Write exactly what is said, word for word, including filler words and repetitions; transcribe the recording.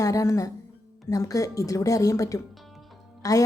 ആരാണെന്ന് നമുക്ക് ഇതിലൂടെ അറിയാൻ പറ്റും.